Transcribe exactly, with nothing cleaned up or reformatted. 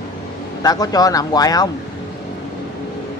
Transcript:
Người ta có cho nằm hoài không?